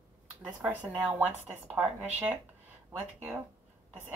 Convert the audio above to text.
This person now wants this partnership with you. This